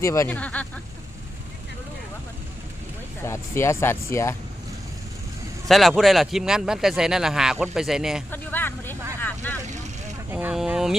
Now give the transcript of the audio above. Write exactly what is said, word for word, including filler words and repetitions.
ที่บัดนี้ สาดเสียสาดเสีย ใส่ละผู้ใดล่ะทีมงานมันแต่ใส่นั่นล่ะหาคนไปใส่แน่ คนอยู่บ้านคนนี้อาบน้ำ โอ้มี